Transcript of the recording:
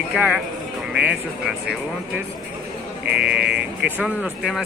Comercios, transeúntes, que son los temas.